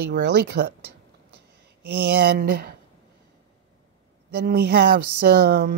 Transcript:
Really cooked. And then we have some